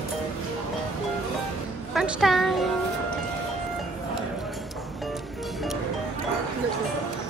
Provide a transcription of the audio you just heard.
Brunch time!